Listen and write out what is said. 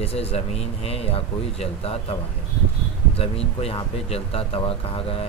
जैसे ज़मीन है या कोई जलता तवा है। ज़मीन को यहाँ पे जलता तवा कहा गया।